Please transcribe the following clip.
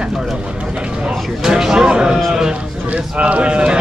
Card I wanted.